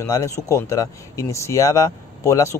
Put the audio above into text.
En su contra, iniciada por la